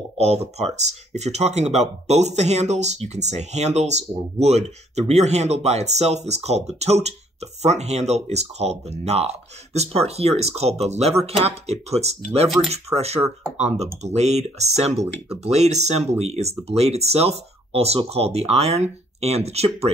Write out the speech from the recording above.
All the parts. If you're talking about both the handles, you can say handles or wood. The rear handle by itself is called the tote. The front handle is called the knob. This part here is called the lever cap. It puts leverage pressure on the blade assembly. The blade assembly is the blade itself, also called the iron, and the chip breaker.